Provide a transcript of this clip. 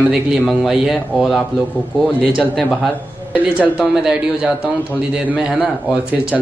कैमरे के लिए मंगवाई है और आप लोगों को ले चलते हैं बाहर। चलिए चलता हूँ मैं, रेडी हो जाता हूँ थोड़ी देर में, है ना, और फिर चल।